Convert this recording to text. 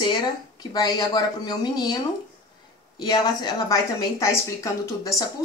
Que vai agora pro meu menino. E ela vai também estar explicando tudo dessa pulseira.